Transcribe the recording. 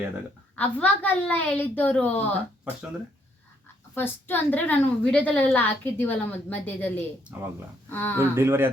ಆದಾಗ. ಅವಾಗೆಲ್ಲ ಹೇಳಿದ್ದವರು. ಫಸ್ಟ್ ಅಂದ್ರೆ? ಫಸ್ಟ್ ಅಂದ್ರೆ ನಾನು ವಿಡಿಯೋದಲ್ಲೆಲ್ಲ ಹಾಕಿದ್ದೀವಲ್ಲ ಮಧ್ಯದಲ್ಲಿ. ಅವಾಗಲ? ಡೆಲಿವರಿ.